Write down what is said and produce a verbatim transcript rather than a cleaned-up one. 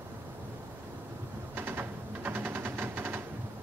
(no speech)